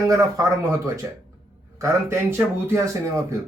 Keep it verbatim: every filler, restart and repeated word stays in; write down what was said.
वीरांगना फार महत्वाच्या आहेत, कारण त्यांच्या भोवती हा सिनेमा फिरतो.